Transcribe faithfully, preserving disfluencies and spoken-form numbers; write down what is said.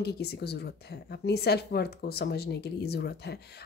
की किसी को ज़रूरत है, अपनी सेल्फ वर्थ को समझने के लिए ज़रूरत है।